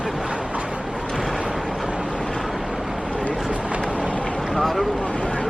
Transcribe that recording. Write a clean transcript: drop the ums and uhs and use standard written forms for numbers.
ആരോടും.